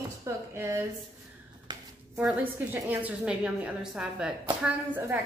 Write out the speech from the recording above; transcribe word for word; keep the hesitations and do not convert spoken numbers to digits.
Each book is, or at least gives you answers maybe on the other side, but tons of